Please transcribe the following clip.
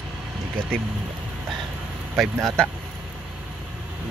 Negative 5 na ata.